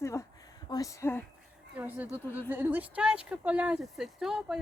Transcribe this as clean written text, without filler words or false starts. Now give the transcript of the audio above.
Ось тут листячки палять, це тьопає.